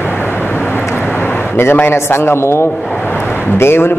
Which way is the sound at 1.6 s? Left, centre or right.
Left.